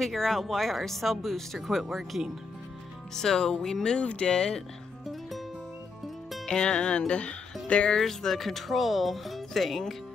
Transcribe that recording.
Figure out why our Cellbooster quit working. So we moved it, and there's the control thing.